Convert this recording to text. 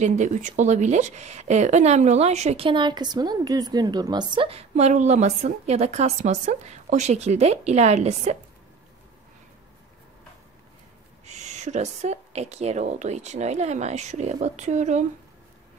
Yerinde 3 olabilir. Önemli olan şu kenar kısmının düzgün durması, marullamasın ya da kasmasın, o şekilde ilerlesin. Şurası ek yeri olduğu için öyle, hemen şuraya batıyorum.